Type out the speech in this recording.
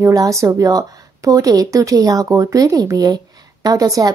မျိုးလားဆိုပြီးတော့ ဖိုးတေသူထင်ရာကိုတွေးနေမိတယ်။နောက်တစ်ချက်။